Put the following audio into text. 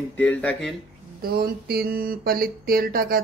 तेल टाकील. 2-3 पली तेल टाका.